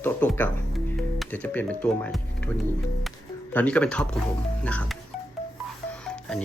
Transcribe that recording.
โต๊ะตัวเก่า เดี๋ยวจะเปลี่ยนเป็นตัวใหม่ตัวนี้ แล้วนี่ก็เป็น top ของผมนะครับ